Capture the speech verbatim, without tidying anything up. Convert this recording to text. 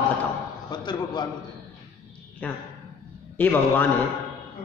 बताओ। पत्थर भगवान होते हैं। क्या ये भगवान है?